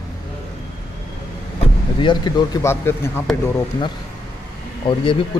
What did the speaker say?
Rear की door की बात करें तो यहाँ पे डोर ओपनर और ये भी पूरी।